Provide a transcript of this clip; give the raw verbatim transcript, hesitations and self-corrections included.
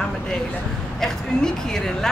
Delen. Echt uniek hier in.